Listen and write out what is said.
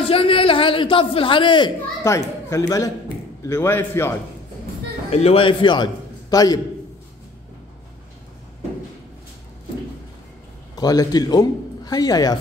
عشان يلحق يطفي الحريق. طيب خلي بالك، اللي واقف يقعد، اللي واقف يقعد. طيب قالت الأم: هيا يا.